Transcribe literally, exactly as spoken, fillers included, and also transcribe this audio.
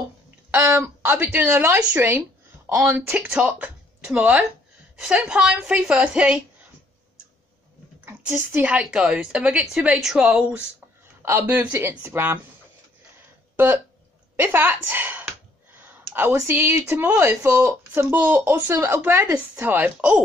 Um, I'll be doing a live stream on TikTok tomorrow, same time, three thirty. Just see how it goes. If I get too many trolls, I'll move to Instagram. But with that, I will see you tomorrow for some more awesome awareness time. Oh.